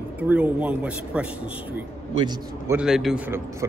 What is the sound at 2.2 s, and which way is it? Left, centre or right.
Speech, centre.